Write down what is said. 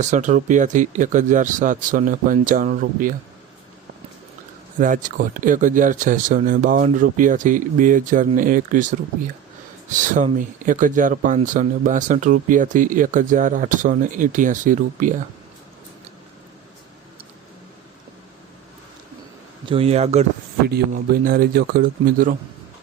60 રૂપિયાથી 1795 રૂપિયા. રાજકોટ 1652 રૂપિયાથી 2021 રૂપિયા. સમી 1562 રૂપિયાથી 1888 રૂપિયા. જોઈએ આગળ, વિડીયોમાં બન્યા રહેજો ખેડૂત મિત્રો.